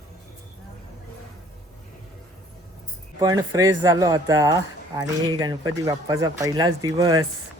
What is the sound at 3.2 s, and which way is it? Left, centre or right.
Speech, centre.